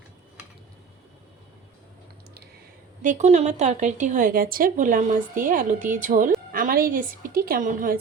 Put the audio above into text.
দেখুন আমার তরকারিটি হয়ে গেছে, ভোলা মাছ দিয়ে আলু দিয়ে ঝোল। আমার এই রেসিপিটি কেমন হয়েছে?